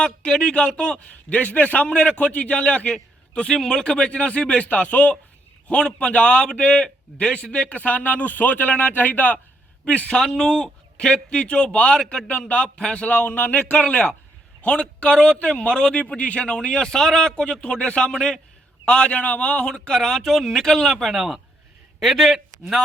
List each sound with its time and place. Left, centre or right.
0.0 s speech: centre
1.1 s a man's voice: left
9.8 s a man's voice: left
13.2 s a man's voice: left
13.8 s a man's voice: left
16.0 s speech: left; by 21.1 s centre
21.1 s a man's voice: centre